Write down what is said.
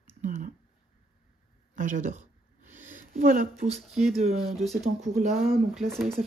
Voilà. Ah, j'adore. Voilà pour ce qui est de cet encours-là. Donc là, c'est vrai que ça